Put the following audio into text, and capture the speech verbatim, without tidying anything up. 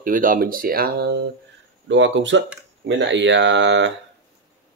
Thì bây giờ mình sẽ đo công suất với lại.